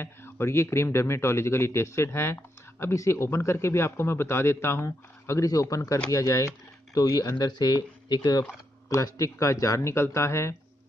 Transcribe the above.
और ये cream dermatologically tested है। अब इसे ओपन करके भी आपको मैं बता देता हूँ। अगर इसे ओपन कर दिया जाए तो ये अंदर से एक प्लास्टिक का जार निकलता है।